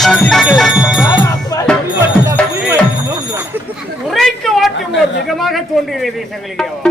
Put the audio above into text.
உரைக்கு வாட்டி ஒரு விதமாக தோன்றுகிறது சங்கலிதேவா.